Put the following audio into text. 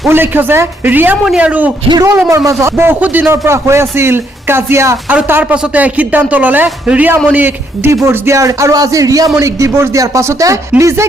উল্লেখ্য যে ৰিয়ামণি আৰু হিৰো আলমৰ মাজত বহুত দিনৰ পৰা হৈ আছিল কাজিয়া আৰু তাৰ পাছতে সিদ্ধান্ত ল'লে ৰিয়ামণিক ডিভোৰ্চ দিয়াৰ। আৰু আজি ৰিয়ামণিক ডিভোৰ্চ দিয়াৰ পাছতে নিজে।